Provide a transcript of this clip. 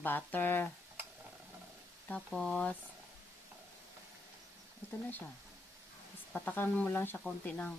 Butter. Tapos, ito na siya. Tapos, patakan mo lang siya konti ng